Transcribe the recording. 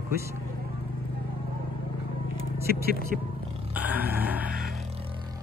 Bagus. Sip, sip, sip.